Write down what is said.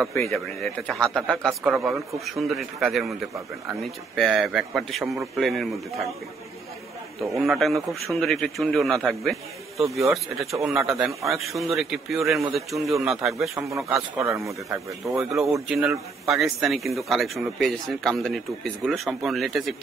পেয়ে যাবেন। এটা হচ্ছে হাতাটা কাজ করা পাবেন, খুব সুন্দর একটি কাজের মধ্যে পাবেন। আর নিচে ব্যাক পার্টটি সম্পূর্ণ প্লেনের মধ্যে থাকবে। তো ওড়নাটা কিন্তু খুব সুন্দর একটি চুন্ডি ওড়না থাকবে। তো ভিউয়ার্স, এটা হচ্ছে ওড়নাটা দেন, অনেক সুন্দর একটি পিওরের মধ্যে চুন্ডি ওড়না থাকবে, সম্পূর্ণ কাজ করার মধ্যে থাকবে। তো এগুলো অরিজিনাল পাকিস্তানি কিন্তু কালেকশনগুলো পেয়ে যাচ্ছেন। কামদানি টু পিসগুলো সম্পূর্ণ লেটেস্ট।